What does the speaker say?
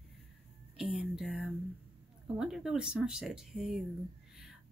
And I wanted to go to Somerset too.